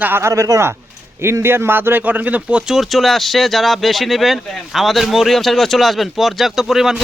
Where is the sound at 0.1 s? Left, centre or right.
Right.